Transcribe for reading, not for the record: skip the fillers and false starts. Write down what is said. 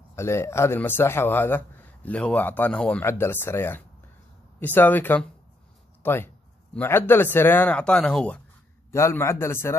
هذه المساحة وهذا اللي هو أعطانا هو معدل السريان يساوي كم؟ طيب معدل السريان أعطانا هو، قال معدل السريان.